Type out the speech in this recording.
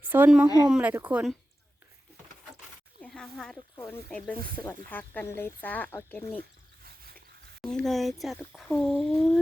ส้นมะฮุ่มเลยทุกคน เดี๋ยวพาทุกคนไปเบิ่งสวนผักกันเลยจ้า ออร์แกนิก นี่เลยจ้าทุกคน